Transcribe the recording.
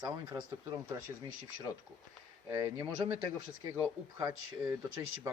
Całą infrastrukturą, która się zmieści w środku. Nie możemy tego wszystkiego upchać do części.